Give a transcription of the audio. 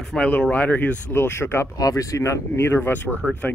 For my little rider, he's a little shook up. Obviously, neither of us were hurt, thank